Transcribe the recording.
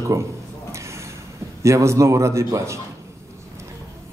Я вас знову радий бачити.